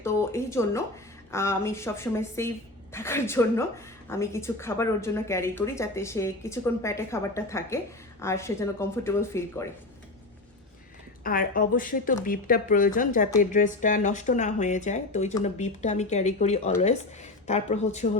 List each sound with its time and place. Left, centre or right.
0.0 s a woman's voice: centre
11.2 s speech: left